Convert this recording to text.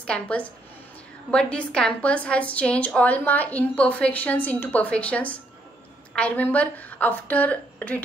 Campus, but this campus has changed all my imperfections into perfections. I remember after